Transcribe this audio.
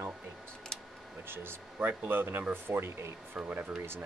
8, which is right below the number 48 for whatever reason.